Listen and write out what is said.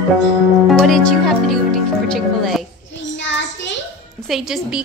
What did you have to do for Chick-fil-A? Nothing. Say just be